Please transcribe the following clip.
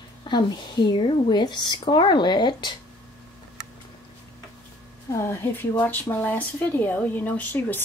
I'm here with Scarlett. If you watched my last video, you know she was